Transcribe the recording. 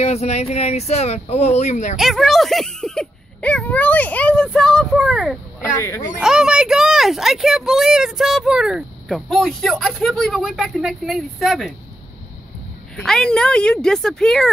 It was in 1997. Oh, well, we'll leave him there. It really is a teleporter. Yeah, okay. Oh my gosh, I can't believe it's a teleporter. Go. Holy shit, I can't believe I went back to 1997. I know, you disappeared.